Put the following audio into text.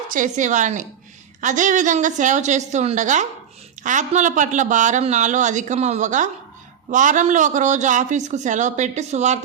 చేసేవాడిని. అదేవిధంగా సేవ చేస్తూ ఉండగా ఆత్మల పట్ల భారం నాలో అధికమవ్వగా వారంలో ఒకరోజు ఆఫీస్కు సెలవు పెట్టి సువార్త.